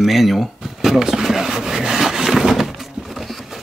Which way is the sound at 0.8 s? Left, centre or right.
Centre.